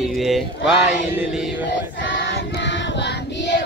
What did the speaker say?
Wainuliwe. Sana, waambie.